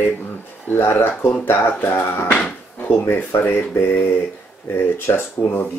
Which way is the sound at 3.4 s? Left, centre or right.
Left.